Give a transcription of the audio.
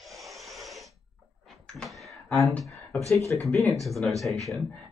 And a particular convenience of the notation